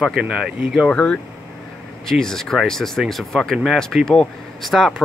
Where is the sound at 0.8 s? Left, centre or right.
Centre.